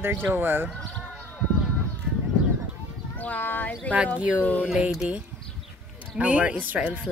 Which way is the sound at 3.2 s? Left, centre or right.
Left.